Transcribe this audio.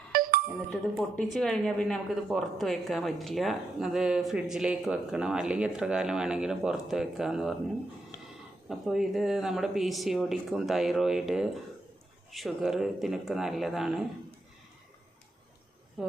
എന്നിട്ടിത് പൊട്ടിച്ച് കഴിഞ്ഞാൽ പിന്നെ നമുക്കിത് പുറത്ത് വെക്കാൻ പറ്റില്ല, അത് ഫ്രിഡ്ജിലേക്ക് വെക്കണം. അല്ലെങ്കിൽ എത്ര കാലം വേണമെങ്കിലും പുറത്ത് വെക്കാമെന്ന് പറഞ്ഞു. അപ്പോൾ ഇത് നമ്മുടെ PCODക്കും തൈറോയിഡ്, ഷുഗർ ഇതിനൊക്കെ നല്ലതാണ്.